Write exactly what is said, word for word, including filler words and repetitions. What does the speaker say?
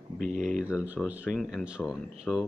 B A is also a string, and so on. So.